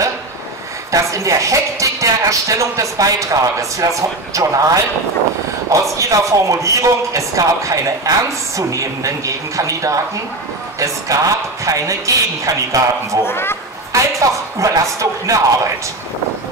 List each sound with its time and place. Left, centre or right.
0.9 s a woman's voice: right
5.9 s a woman's voice: right
13.2 s speech: left
13.9 s speech: right